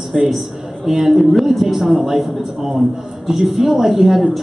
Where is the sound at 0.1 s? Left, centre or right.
Centre.